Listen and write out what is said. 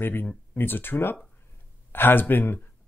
Maybe needs a tune-up, has been